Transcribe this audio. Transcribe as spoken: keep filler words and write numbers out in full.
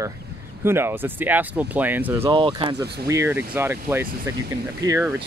Who knows? It's the astral plane, so there's all kinds of weird, exotic places that you can appear, which